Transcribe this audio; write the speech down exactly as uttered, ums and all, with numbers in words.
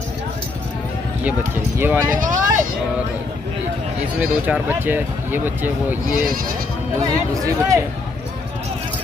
ये बच्चे ये वाले, और इसमें दो चार बच्चे हैं, ये बच्चे वो ये दूसरी दूसरी बच्चे हैं।